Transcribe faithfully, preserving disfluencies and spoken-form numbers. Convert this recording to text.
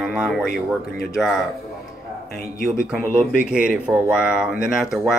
Online while you're working your job, and you'll become a little big-headed for a while, and then after a while,